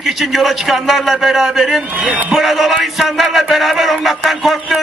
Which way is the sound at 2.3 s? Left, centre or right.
Centre.